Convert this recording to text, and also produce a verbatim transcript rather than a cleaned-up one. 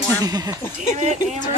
Damn it, Amber.